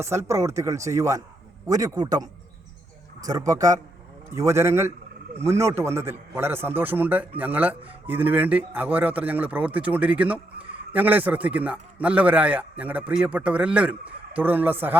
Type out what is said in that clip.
സൽപ്രവൃത്തികൾ ചെയ്യുവാൻ ഒരു കൂട്ടം ചെറുപ്പക്കാർ, യുവജനങ്ങൾ മുന്നോട്ട് വന്നതിൽ വളരെ സന്തോഷമുണ്ട്. ഞങ്ങൾ ഇതിനുവേണ്ടി അഹോരാത്രം ഞങ്ങൾ പ്രവർത്തിച്ചു കൊണ്ടിരിക്കുന്നു. ഞങ്ങളെ ശ്രദ്ധിക്കുന്ന നല്ലവരായ ഞങ്ങളുടെ പ്രിയപ്പെട്ടവരെല്ലാവരും തുടർന്നുള്ള സഹായം.